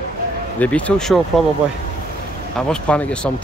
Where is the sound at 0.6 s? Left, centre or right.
Centre.